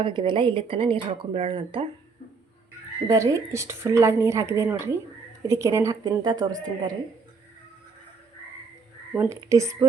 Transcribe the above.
ಆಗಿದೆಲ್ಲ, ಇಲ್ಲಿ ತನಕ ನೀರು ಹಾಕೊಂಡ್ಬಿಡೋಣ ಅಂತ. ಬರ್ರಿ, ಇಷ್ಟು ಫುಲ್ಲಾಗಿ ನೀರು ಹಾಕಿದೆ ನೋಡಿರಿ. ಇದಕ್ಕೆ ಏನೇನು ಹಾಕ್ತೀನಿ ಅಂತ ತೋರಿಸ್ತೀನಿ ಬರ್ರಿ. 1 ಟೀ ಸ್ಪೂನ್.